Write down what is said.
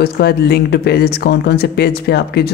उसके बाद linked pages, कौन कौन से पेज पे आपके जो